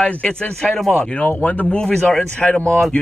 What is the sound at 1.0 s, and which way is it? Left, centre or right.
Speech, left.